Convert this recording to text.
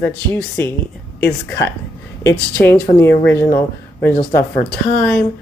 That you see is cut. It's changed from the original stuff for time.